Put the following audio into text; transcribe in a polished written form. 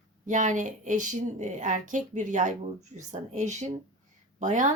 Yani eşin erkek bir yay burcuysan eşin bayan.